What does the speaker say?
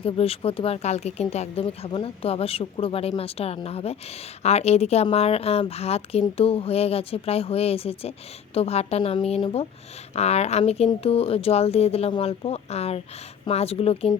বৃহস্পতিবার, কালকে কিন্তু একদমই খাবো না, তো আবার শুক্রবার এই মাছটা রান্না হবে। আর এদিকে আমার ভাত কিন্তু হয়ে গেছে, প্রায় হয়ে এসেছে, তো ভাতটা নামিয়ে নেব। আর আমি কিন্তু জল দিয়ে দিলাম অল্প, আর মাছগুলো কিন্তু।